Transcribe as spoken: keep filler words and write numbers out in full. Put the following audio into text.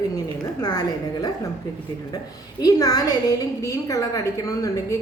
ഇങ്ങനെയാണ് നാല് ഇലകൾ നമുക്ക് കിട്ടിയിട്ടുണ്ട്. ഈ നാല് ഇലയിലും ഗ്രീൻ കളർ അടിക്കണമെന്നുണ്ടെങ്കിൽ.